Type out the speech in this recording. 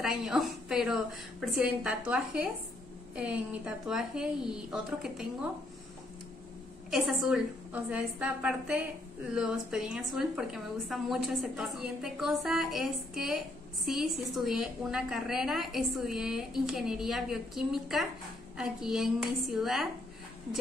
Extraño, pero por si en tatuajes, en mi tatuaje y otro que tengo es azul. O sea, esta parte los pedí en azul porque me gusta mucho ese tono. La siguiente cosa es que sí estudié una carrera, estudié ingeniería bioquímica aquí en mi ciudad.